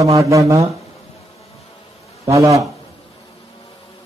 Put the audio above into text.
మాట్లాడినా చాలా.